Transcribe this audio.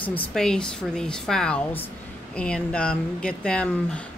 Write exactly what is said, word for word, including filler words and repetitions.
Some space for these fowls and um, get them.